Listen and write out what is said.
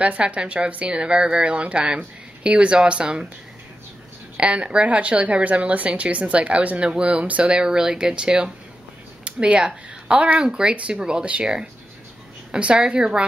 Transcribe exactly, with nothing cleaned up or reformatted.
Best halftime show I've seen in a very, very long time. He was awesome. And Red Hot Chili Peppers I've been listening to since like I was in the womb, so they were really good too. But yeah, all around great Super Bowl this year. I'm sorry if you're a Broncos.